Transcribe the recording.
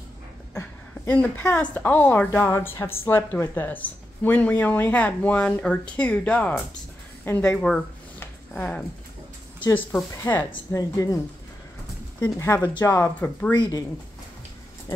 In the past, all our dogs have slept with us when we only had one or two dogs, and they were just for pets. They didn't have a job for breeding.